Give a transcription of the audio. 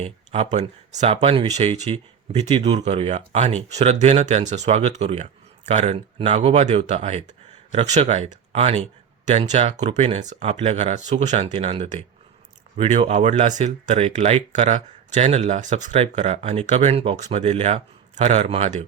आपण सापांविषयीची भीती दूर करूया आणि श्रद्धेनं त्यांचं स्वागत करूया, कारण नागोबा देवता आहेत, रक्षक आहेत आणि त्यांच्या कृपेनेच आपल्या घरात सुखशांती नांदते. व्हिडिओ आवडला असेल तर एक लाईक करा, चॅनलला सबस्क्राईब करा आणि कमेंट बॉक्समध्ये लिहा हर हर महादेव.